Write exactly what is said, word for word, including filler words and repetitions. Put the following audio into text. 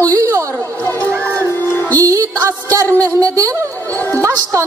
Uyuyor. Yiğit asker Mehmet'im baştan.